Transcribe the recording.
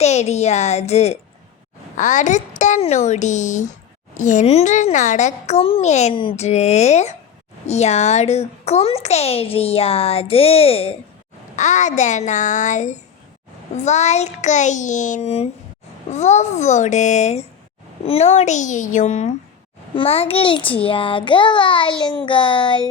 தெரியாது. அடுத்த நொடி என்று நடக்கும் என்று யாருக்கும் தெரியாது. அதனால் வாழ்க்கையின் ஒவ்வொரு நொடியையும் மகிழ்ச்சியாக வாழுங்கள்.